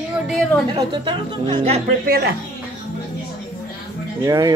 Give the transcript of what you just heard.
Orderon. Prepare. Yeah.